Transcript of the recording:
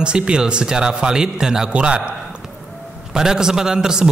Sipil secara valid dan akurat. Pada kesempatan tersebut,